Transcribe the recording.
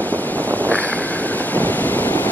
(no speech)